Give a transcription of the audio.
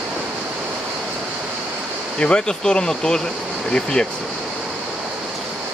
И в эту сторону тоже рефлексия.